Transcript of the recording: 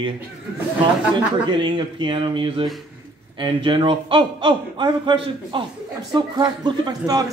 Constant forgetting of piano music, and general, oh, I have a question. Oh, I'm so cracked. Look at my stocks.